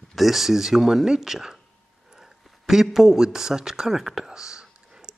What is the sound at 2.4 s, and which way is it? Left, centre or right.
Speech, centre.